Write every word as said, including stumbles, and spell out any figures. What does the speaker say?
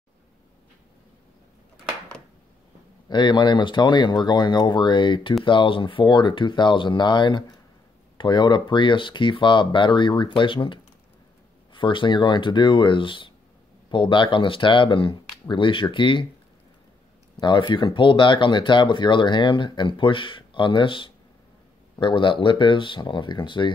Hey, my name is Tony, and we're going over a two thousand four to two thousand nine Toyota Prius key fob battery replacement. First thing you're going to do is pull back on this tab and release your key. Now, if you can pull back on the tab with your other hand and push on this, right where that lip is, I don't know if you can see.